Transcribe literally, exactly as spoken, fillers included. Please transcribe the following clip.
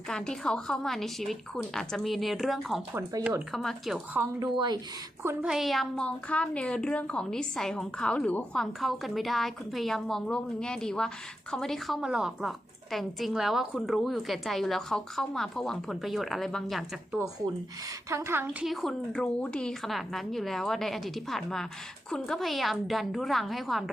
การที่เขาเข้ามาในชีวิตคุณอาจจะมีในเรื่องของผลประโยชน์เข้ามาเกี่ยวข้องด้วย คุณพยายามมองข้ามในเรื่องของนิสัยของเขาหรือว่าความเข้ากันไม่ได้ คุณพยายามมองโลกในแง่ดีว่าเขาไม่ได้เข้ามาหลอกหรอก แต่จริงๆแล้วว่าคุณรู้อยู่แก่ใจอยู่แล้วเขาเข้ามาเพราะหวังผลประโยชน์อะไรบางอย่างจากตัวคุณ ทั้งๆที่คุณรู้ดีขนาดนั้นอยู่แล้วว่าในอดีตที่ผ่านมา คุณก็พยายามดันทุรังให้ความ